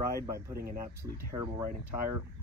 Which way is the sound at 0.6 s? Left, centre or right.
Right.